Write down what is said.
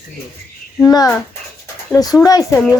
না, এটা ছুড়াইছে আমি।